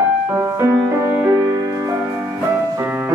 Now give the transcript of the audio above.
(no speech)